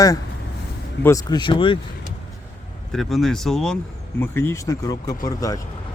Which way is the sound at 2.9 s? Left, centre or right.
Centre.